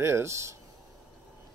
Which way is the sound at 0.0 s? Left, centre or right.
Right.